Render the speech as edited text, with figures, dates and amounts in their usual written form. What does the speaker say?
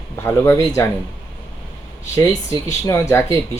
ভালোভাবেই জানেন। সেই শ্রীকৃষ্ণ যাকে।